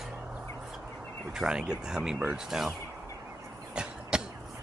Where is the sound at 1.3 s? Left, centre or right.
Centre.